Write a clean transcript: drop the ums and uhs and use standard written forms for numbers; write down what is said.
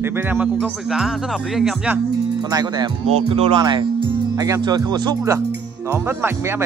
Thì bên em cung cấp với giá rất hợp lý anh em nhá. Con này có thể một cái đôi loa này anh em chơi không có súp cũng được, nó rất mạnh mẽ về.